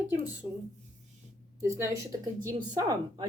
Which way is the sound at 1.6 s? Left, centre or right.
Centre.